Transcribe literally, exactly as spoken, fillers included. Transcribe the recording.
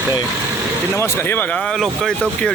ते नमस्कार. हे बघा, लोक इथं.